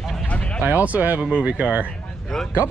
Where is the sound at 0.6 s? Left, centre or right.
Right.